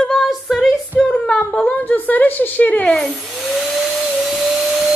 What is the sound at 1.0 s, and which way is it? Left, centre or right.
A woman's voice, left.